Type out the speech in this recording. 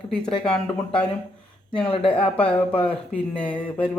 ടീച്ചറെ കണ്ടുമുട്ടാനും ഞങ്ങളുടെ ആ പിന്നെ.